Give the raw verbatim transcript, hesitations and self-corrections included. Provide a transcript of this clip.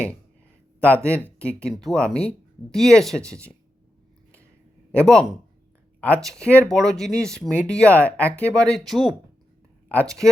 তাদেরকে কিন্তু আমি দিয়ে এসেছি। এবং আজকের বড় জিনিস, মিডিয়া একেবারে চুপ। আজকের।